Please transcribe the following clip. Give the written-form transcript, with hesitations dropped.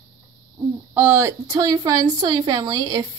Tell your friends, tell your family if